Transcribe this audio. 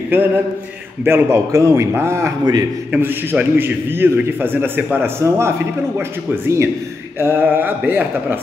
Um belo balcão em mármore, temos os tijolinhos de vidro aqui fazendo a separação. Ah, Felipe, eu não gosto de cozinha aberta para